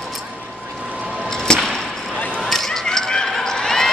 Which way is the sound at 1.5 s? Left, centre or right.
Centre.